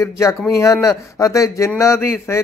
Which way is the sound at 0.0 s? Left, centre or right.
Left.